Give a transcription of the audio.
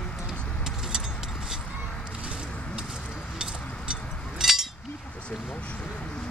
C'est une manche.